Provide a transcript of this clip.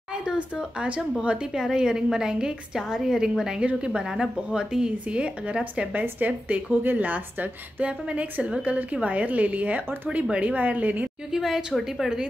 हाय दोस्तों, आज हम बहुत ही प्यारा इयरिंग बनाएंगे, एक स्टार इयरिंग बनाएंगे जो कि बनाना बहुत ही इजी है अगर आप step by step देखोगे लास्ट तक। तो यहाँ पे मैंने एक सिल्वर कलर की वायर ले ली है और थोड़ी बड़ी वायर लेनी है क्योंकि वायर छोटी पड़ गई।